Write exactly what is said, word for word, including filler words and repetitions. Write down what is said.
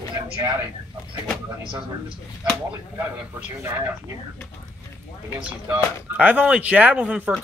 Him chatting or something, but he says we're just, I've only chatted with him for two and a half years. I guess he's done. I've only chatted with him for a